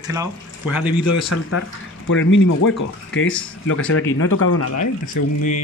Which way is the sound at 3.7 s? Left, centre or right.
Left.